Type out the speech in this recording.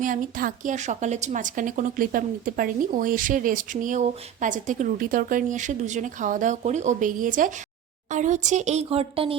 আমি থাকি। আর সকালে হচ্ছে মাঝখানে কোনো ক্লিপ আমি নিতে পারিনি। ও এসে রেস্ট নিয়ে ও বাজার থেকে রুটি তরকারি নিয়ে এসে দুজনে খাওয়া দাওয়া করি, ও বেরিয়ে যায়। আর হচ্ছে এই ঘরটা নিয়ে।